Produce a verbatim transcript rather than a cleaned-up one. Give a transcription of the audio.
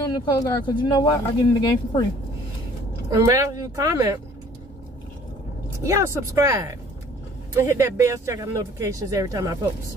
On the color guard, because you know what? I get in the game for free. And right after you comment, y'all subscribe and hit that bell, check out notifications every time I post.